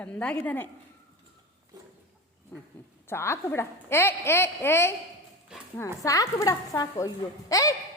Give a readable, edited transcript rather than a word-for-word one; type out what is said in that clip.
ಚಂದಾಗಿದ್ದಾನೆ. ಸಾಕು ಬಿಡ. ಏ ಏ ಏ, ಹಾಂ, ಸಾಕು ಬಿಡ, ಸಾಕು. ಅಯ್ಯೋ, ಏ.